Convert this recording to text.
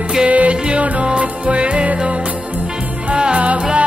Que yo no puedo hablar.